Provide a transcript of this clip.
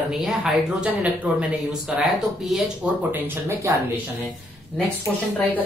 करनी है। Hydrogen electrode मैंने यूज करा है तो पीएच और पोटेंशियल में क्या रिलेशन है। Next question try.